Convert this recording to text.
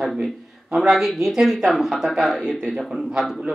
থাকবে। আমরা আগে গেঁথে দিতাম হাতাটা এতে, যখন ভাতগুলো।